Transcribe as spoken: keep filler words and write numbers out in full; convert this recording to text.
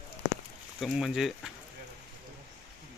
तर म्हणजे.